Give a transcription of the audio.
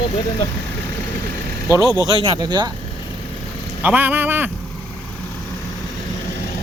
เบิดเลยเนาะ บ่รู้บ่เคยงัดจักเทื่อ เอามามามา